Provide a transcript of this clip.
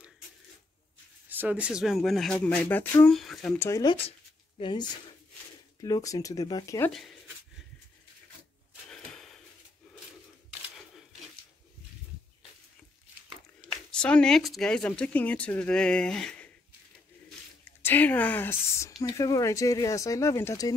So this is where I'm going to have my bathroom, come toilet, guys. Looks into the backyard. So next, guys, I'm taking you to the terrace, my favorite areas. I love entertaining.